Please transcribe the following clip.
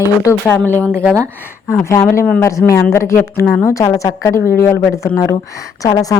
YouTube family ఉంది కదా, ఆ ఫ్యామిలీ మెంబర్స్ మీ అందరికీ చెప్తున్నాను, చాలా చక్కటి వీడియోలు పెడుతున్నారు. చాలా.